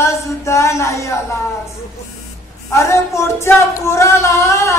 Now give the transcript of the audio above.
सुद्धा नाही आलास. अरे पोटच्या पोराला.